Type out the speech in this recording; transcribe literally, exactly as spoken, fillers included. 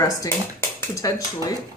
Interesting, potentially.